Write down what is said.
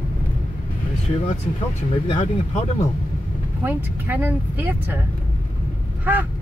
Ministry of Arts and Culture. Maybe they're hiding a powder mill. Point Cannon Theatre. Ha!